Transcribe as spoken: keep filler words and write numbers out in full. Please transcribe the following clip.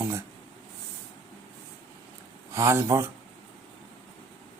All board.